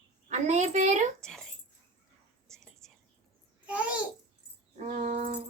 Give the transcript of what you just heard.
అన్నయ్య పేరు?